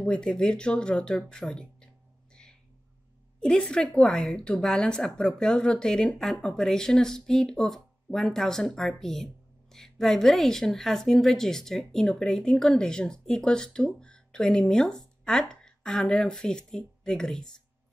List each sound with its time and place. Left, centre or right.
0.0 s a woman's voice: centre
3.3 s a woman's voice: centre